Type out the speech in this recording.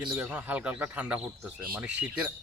কিন্তু এখন হালকা হালকা ঠান্ডা পড়তেছে, মানে শীতের।